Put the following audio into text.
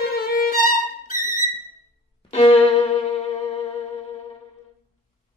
(no speech)